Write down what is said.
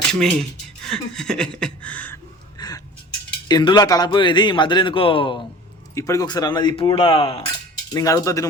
లక్ష్మి ఎన్ని రోజులు అట్లా అనపోయేది, ఈ మధ్యలో ఎందుకో ఇప్పటికి ఒకసారి అన్నది. ఇప్పుడు కూడా నేను అడుగుతా తిను.